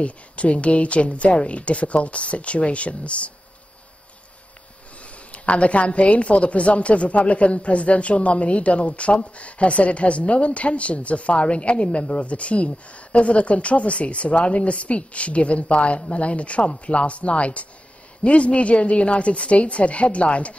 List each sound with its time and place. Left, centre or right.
0.0 s a woman's voice: left
5.0 s a woman's voice: left